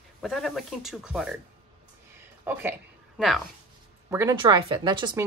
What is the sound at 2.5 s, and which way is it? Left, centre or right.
Speech, centre.